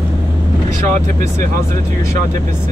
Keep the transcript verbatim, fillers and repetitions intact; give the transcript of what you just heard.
Yuşa Tepesi, Hazreti Yuşa Tepesi.